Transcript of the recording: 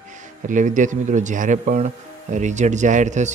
એટલે વિદ્યાર્થી મિત્રો, જ્યારે પણ રિઝલ્ટ જાહેર થશે.